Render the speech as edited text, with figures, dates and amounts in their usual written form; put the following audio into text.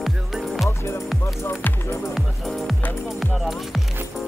Al Kerem varsa al. Mesela toplayalım da bunlar alışmış.